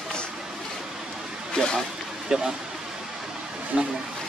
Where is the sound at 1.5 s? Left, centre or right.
Left.